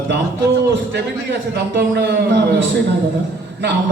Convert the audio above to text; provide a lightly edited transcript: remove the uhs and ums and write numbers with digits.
দাম তো স্টেবলই আছে, দাম তো আমরা না, নিশ্চয়ই না দাদা। না।